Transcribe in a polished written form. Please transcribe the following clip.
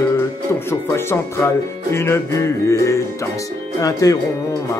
Ton chauffage central, une buée dense interrompt ma.